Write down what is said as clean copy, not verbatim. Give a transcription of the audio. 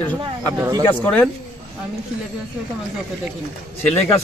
আপনি কি কাজ করেন? আমি ছেলের কাছে তেমন চোখে দেখিনি। ছেলের কাজ।